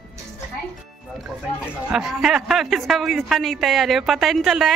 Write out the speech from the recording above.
अभी सब जाने की तैयारी है, पता ही नहीं चल रहा है।